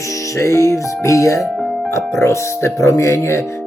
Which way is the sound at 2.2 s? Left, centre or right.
Left.